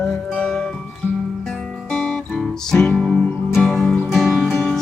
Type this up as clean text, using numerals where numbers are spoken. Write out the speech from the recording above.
น สิ้น